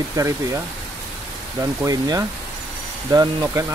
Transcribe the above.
Shifter itu ya, dan koinnya dan noken.